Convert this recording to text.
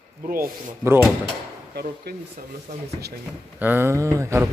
1.6. 1.6. Коробка Nissan bilan совместно ishlangan. Ha, коробка.